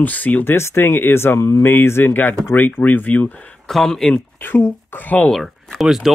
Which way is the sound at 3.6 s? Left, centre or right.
Centre.